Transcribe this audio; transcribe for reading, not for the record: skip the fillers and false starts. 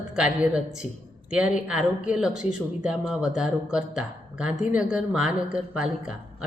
કાર્યરત છે, ત્યારે આરોગ્યલક્ષી સુવિધામાં વધારો કરતા ગાંધીનગર મહાનગરપાલિકા.